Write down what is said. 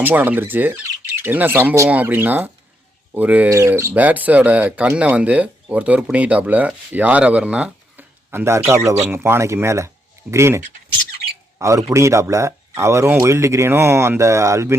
சம்பவம் நடந்துருச்சு. என்ன சம்பவம் அப்படின்னா, ஒரு பேட்ஸோட கண்ணை வந்து ஒருத்தர் பிடுங்கிட்டாப்புல. யார் அவர்னா, அந்த அர்க்காப்புல பாருங்க, பானைக்கு மேலே க்ரீனு, அவர் பிடுங்கிட்டாப்புல. அவரும் ஒயில்டு க்ரீனும் அந்த அல்பினோ.